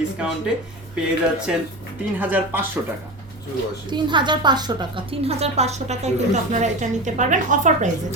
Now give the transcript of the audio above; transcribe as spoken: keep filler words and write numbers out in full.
ডিসকাউন্টে পেয়ে যাচ্ছেন তিন হাজার পাঁচশো টাকা। তিন হাজার পাঁচশো টাকা, তিন হাজার পাঁচশো টাকায় কিন্তু আপনারা এটা নিতে পারবেন অফার প্রাইসে।